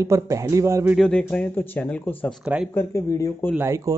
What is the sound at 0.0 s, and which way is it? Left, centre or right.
Speech, right.